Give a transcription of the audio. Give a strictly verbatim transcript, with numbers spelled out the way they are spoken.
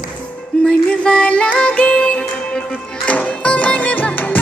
मनवा लागे। ओ मनवा।